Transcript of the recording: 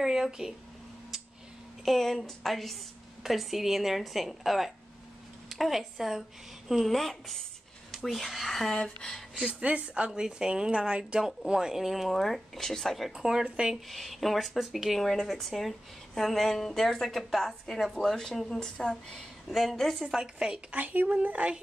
Karaoke. And I just put a CD in there and sing. Alright. Okay, so next we have just this ugly thing that I don't want anymore. It's just like a corner thing, and we're supposed to be getting rid of it soon. And then there's like a basket of lotions and stuff. Then this is like fake. I hate when I